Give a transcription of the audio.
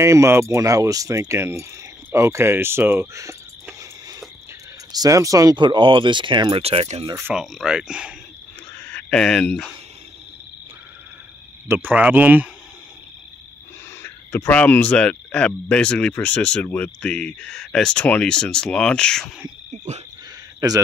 Came up when I was thinking, okay, so Samsung put all this camera tech in their phone, right? And the problems that have basically persisted with the S20 since launch is that